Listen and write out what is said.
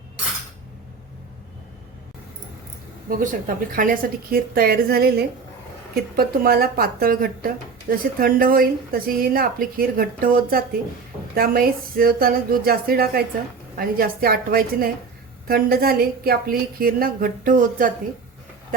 बघू शकता, आपली खाण्यासाठी खीर तयार झालेली आहे. कितपत तुम्हाला पातळ घट्ट, जशी थंड होईल तशी ही ना आपली खीर घट्ट होत जाते. त्यामुळे शिजवताना दूध जास्ती टाकायचं आणि जास्ती आटवायची नाही. थंड झाले की आपली खीर ना घट्ट होत जाते.